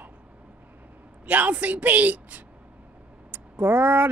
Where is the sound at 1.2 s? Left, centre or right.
Right.